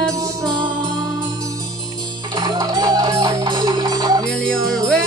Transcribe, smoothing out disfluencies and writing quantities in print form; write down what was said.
Song. Will you